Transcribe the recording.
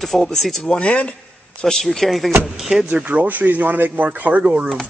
To fold the seats with one hand, especially if you're carrying things like kids or groceries and you want to make more cargo room.